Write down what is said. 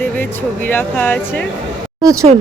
দেবের ছবি রাখা আছে। তো চলুন।